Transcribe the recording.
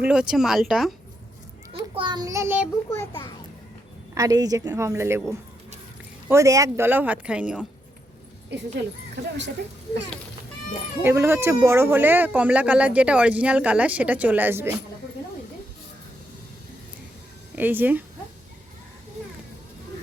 এগুলো হচ্ছে মালটা। কমলা লেবু কোথায়? আর এই যে কমলা লেবু। ও এক দলাও ভাত খায়নি ও। এসো চলো, খাবে আমার সাথে? এগুলো হচ্ছে বড় হলে কমলা কালার, যেটা অরিজিনাল কালার সেটা চলে আসবে। এই যে।